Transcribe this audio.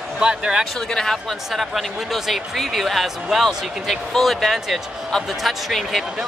But they're actually going to have one set up running Windows 8 Preview as well, so you can take full advantage of the touchscreen capability.